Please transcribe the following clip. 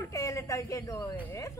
Porque él está diciendo eso.